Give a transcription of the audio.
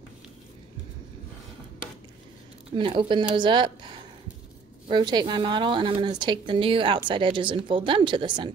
I'm going to open those up, rotate my model, and I'm going to take the new outside edges and fold them to the center.